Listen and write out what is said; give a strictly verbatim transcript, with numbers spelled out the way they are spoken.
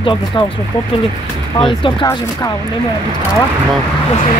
Dobro, kavu smo popili, ali to kažem kavu, ne mora biti kava. Da. Ja sam.